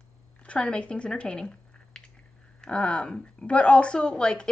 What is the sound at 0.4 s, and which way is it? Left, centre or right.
A woman's voice, centre.